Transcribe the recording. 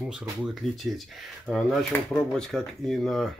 Мусор будет лететь. Начал пробовать, как и на